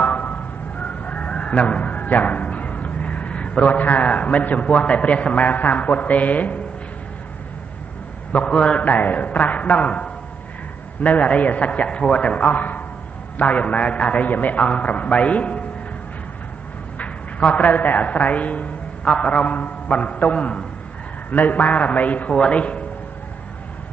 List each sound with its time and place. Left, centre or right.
0.0 s chicken: left
8.3 s a man's voice: left
17.0 s a man's voice: left